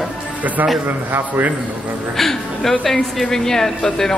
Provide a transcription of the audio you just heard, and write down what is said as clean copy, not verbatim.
It's not even halfway into November. No Thanksgiving yet, but they don't.